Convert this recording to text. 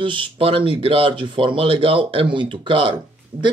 Para migrar de forma legal é muito caro?